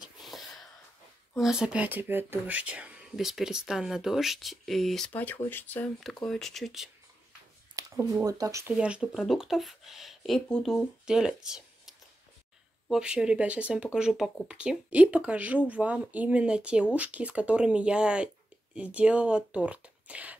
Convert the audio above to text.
У нас опять, ребят, дождь. Бесперестанно дождь. И спать хочется такое чуть-чуть. Вот, так что я жду продуктов и буду делать. В общем, ребят, сейчас я вам покажу покупки. И покажу вам именно те ушки, с которыми я сделала торт.